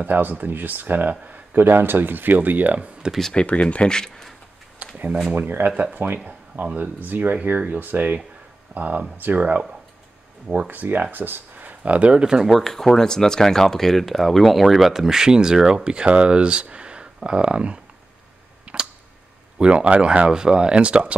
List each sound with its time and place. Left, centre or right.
0.0 s speech: right
3.3 s speech: left
3.7 s speech: left
4.0 s a sound: centre
4.7 s a sound: right
5.9 s speech: right
6.5 s speech: right
6.8 s speech: right
8.7 s speech: right
11.8 s speech: right
12.4 s speech: centre; by 17.7 s right
18.7 s tick-tock: right
19.6 s speech: right
20.2 s speech: centre